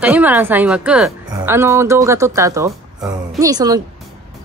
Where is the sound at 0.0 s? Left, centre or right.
Centre.